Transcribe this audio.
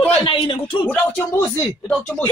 Na ine, nkhuthuta. Luta kuchimbuzi, luta kuchimbuzi.